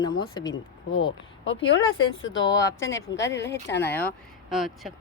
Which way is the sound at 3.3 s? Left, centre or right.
Centre.